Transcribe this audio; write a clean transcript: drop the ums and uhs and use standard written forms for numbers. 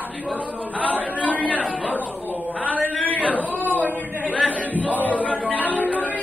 Hallelujah. Hallelujah. Bless him, Lord, right now.